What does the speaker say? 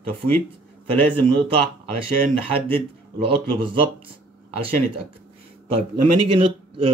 تفويت، فلازم نقطع علشان نحدد العطل بالظبط علشان نتأكد. طيب لما نيجي.